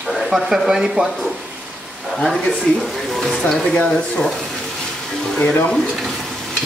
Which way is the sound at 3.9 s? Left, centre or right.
Centre.